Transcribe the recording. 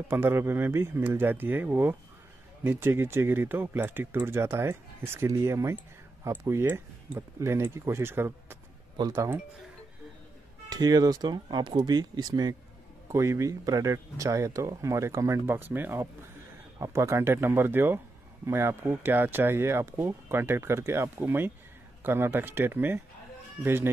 15 रुपये में भी मिल जाती है। वो नीचे गिरी तो प्लास्टिक टूट जाता है। इसके लिए मैं आपको ये लेने की कोशिश कर बोलता हूँ। ठीक है दोस्तों, आपको भी इसमें कोई भी प्रोडक्ट चाहिए तो हमारे कमेंट बॉक्स में आप आपका कांटेक्ट नंबर दो, मैं आपको क्या चाहिए आपको कांटेक्ट करके आपको मैं कर्नाटक स्टेट में भेजने।